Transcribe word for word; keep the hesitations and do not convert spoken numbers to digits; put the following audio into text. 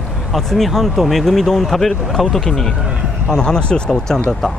渥美半島めぐみ丼食べる買うときにあの話をしたおっちゃんだった。